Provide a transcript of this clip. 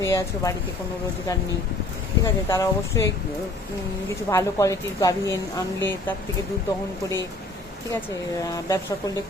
হয়ে আছো, বাড়িতে কোনো রোজগার নেই, ঠিক আছে, তারা অবশ্যই কিছু ভালো কোয়ালিটির গাভী আনলে তার থেকে দুধ দহন করে, ঠিক আছে, ব্যবসা করলে।